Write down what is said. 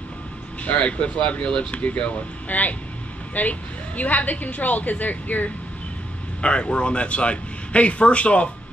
All right, quit flapping your lips and get going. All right, ready? You have the control because you're. All right, we're on that side. Hey, first off,